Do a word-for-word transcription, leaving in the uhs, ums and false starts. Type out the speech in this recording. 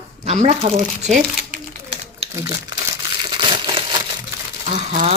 আমরা খাবো হচ্ছে এই যে, আহা।